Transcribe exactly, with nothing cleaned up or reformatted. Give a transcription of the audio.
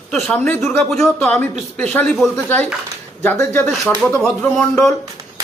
তো সামনেই দুর্গাপুজো, তো আমি স্পেশালি বলতে চাই, যাদের যাদের সর্বত ভদ্রমণ্ডল।